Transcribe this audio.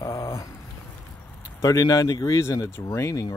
39 degrees and it's raining.